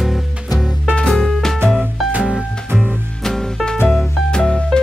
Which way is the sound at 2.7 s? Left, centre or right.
Centre.